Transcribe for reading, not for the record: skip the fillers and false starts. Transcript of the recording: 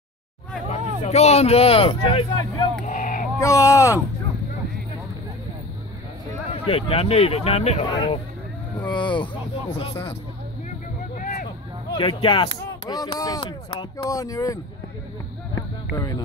Go on, Joe. Go on. Good. Now move it. Now move it. Oh. Whoa. What was that? Good gas. Good Well done. decision, Tom. Go on, you're in. Very nice.